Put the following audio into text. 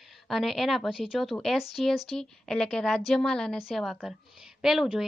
અને એના પછી ચોથું એસજીએસટી એટલે કે રાજ્ય માલ અને સેવા કર. પહેલું જોઈએ.